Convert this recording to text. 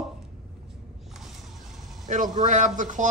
It'll grab the claw.